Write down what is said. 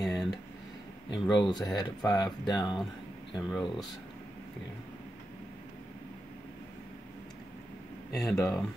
And in rows, I had 5 down in rows here. And